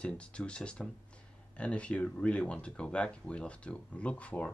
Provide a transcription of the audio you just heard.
Tint2 system. And if you really want to go back, we'll have to look for